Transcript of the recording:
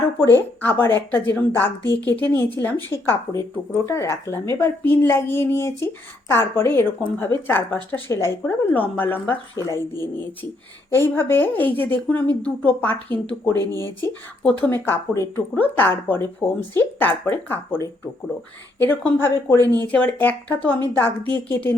উপরে আবার একটা যেরকম দাগ দিয়ে কেটে নিয়েছিলাম সেই কাপড়ের টুকরোটা রাখলাম। এবার পিন লাগিয়ে নিয়েছি, তারপরে এরকমভাবে 4-5টা সেলাই করে আবার লম্বা লম্বা সেলাই দিয়ে নিয়েছি। এইভাবে এই যে দেখুন আমি দুটো পার্ট কিন্তু করে নিয়েছি। প্রথমে কাপড়ের টুকরো, তারপরে ফোম সিট, তারপরে কাপড়ের টুকরো, এরকমভাবে করে নিয়েছি। এবার একটা তো আমি দাগ দিয়ে কেটে